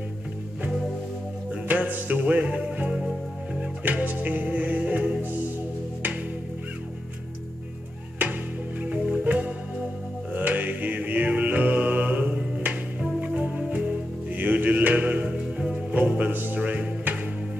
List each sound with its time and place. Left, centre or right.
1.5 s music: right
3.8 s music: right
8.2 s music: right
8.8 s music: right
10.3 s mantra: right
15.9 s music: right